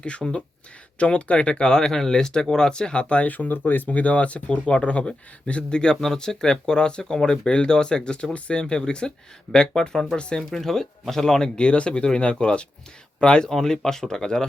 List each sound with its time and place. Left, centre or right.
0.0 s speech: left
3.2 s speech: left; by 10.2 s centre
10.2 s speech: left
10.5 s speech: centre
13.5 s speech: centre